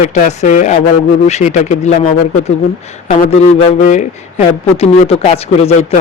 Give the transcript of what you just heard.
একটা আছে আবাল গরু, সেইটাকে দিলাম আবার কত গুণ। আমাদের এইভাবে প্রতিনিয়ত কাজ করে যাইতে।